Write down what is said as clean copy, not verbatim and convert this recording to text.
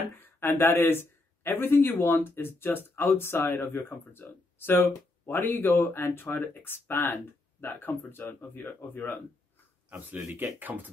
And that is, everything you want is just outside of your comfort zone. So why don't you go and try to expand that comfort zone of your own? Absolutely. Get comfortable.